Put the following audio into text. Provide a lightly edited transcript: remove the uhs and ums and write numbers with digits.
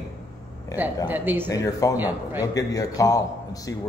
And your phone number. Right. They'll give you a call and see where.